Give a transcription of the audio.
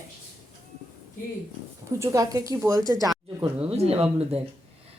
ফুচু কাকে কি বলছে করবে বুঝলে বাবলুদের।